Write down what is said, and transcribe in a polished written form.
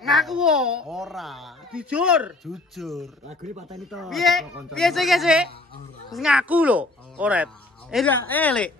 Ngaku wo. Ora. Jujur. Jujur. Lagune pateni to. Piye? Piye sih, sih? Wis ngaku lho. Oret. Eh, Lek.